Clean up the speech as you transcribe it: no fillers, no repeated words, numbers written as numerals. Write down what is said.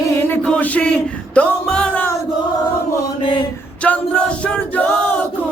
খুশি তোমার আগমনে, চন্দ্র সূর্য।